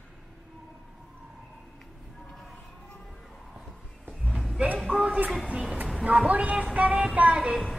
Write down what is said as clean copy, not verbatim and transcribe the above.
善光寺口上りエスカレーターです。